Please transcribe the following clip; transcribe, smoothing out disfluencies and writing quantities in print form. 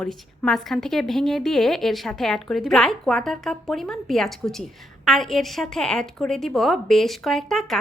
মরিচ মাঝখান থেকে ভেঙে দিয়ে এর সাথে অ্যাড করে দিব প্রায় কোয়ার্টার কাপ পরিমাণ পেঁয়াজ কুচি। আর এর সাথে অ্যাড করে দিব বেশ কয়েকটা।